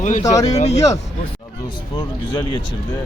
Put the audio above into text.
Tarihini yaz. Trabzonspor güzel geçirdi.